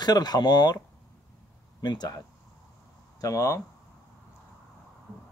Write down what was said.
الحمار من تحت. تمام.